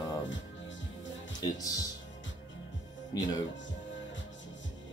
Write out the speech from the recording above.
It's, you know,